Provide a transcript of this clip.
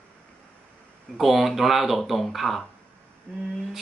โกงโรนัลโดตรงค่ะ